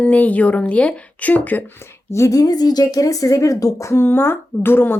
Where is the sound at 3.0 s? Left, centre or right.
Left.